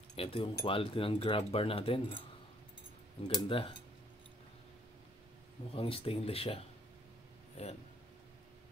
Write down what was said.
Ito yung quality ng grab bar natin. Ang ganda. Mukhang stainless siya. Ayan.